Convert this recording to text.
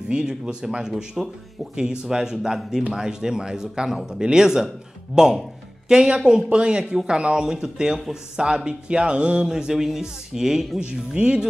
Vídeo que você mais gostou, porque isso vai ajudar demais, demais o canal, tá beleza? Bom, quem acompanha aqui o canal há muito tempo sabe que há anos eu iniciei os vídeos